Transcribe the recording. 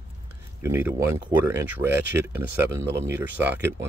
You'll need a 1/4 inch ratchet and a 7mm socket.